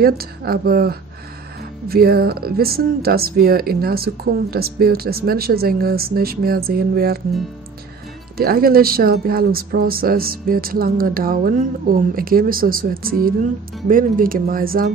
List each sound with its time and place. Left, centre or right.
0.0 s speech: right
8.4 s speech: right